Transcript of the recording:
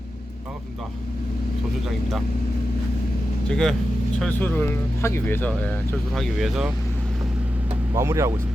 반갑습니다. 손준장입니다. 지금 철수를 하기 위해서, 마무리하고 있습니다.